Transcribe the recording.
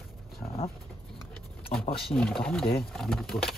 자, 언박싱이기도 한데 미리 또.